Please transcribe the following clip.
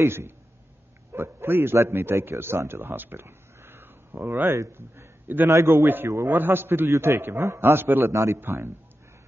Easy. But please let me take your son to the hospital. All right. Then I go with you. What hospital you take him, huh? Hospital at Knotty Pine.